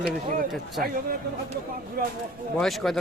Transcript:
বিক্রি করতে চাই। বয়স কয়?